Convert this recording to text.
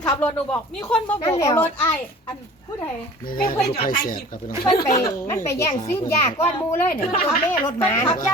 ขับรถหนูบอก มีคนมาโบกเอารถไอ้อันผู้ใด ไม่ได้ลูกไผ่แสบครับพี่น้อง มันไปแย่งซีนยาก้อนหมูเลยเนี่ยรถแม่รถหมา ขับ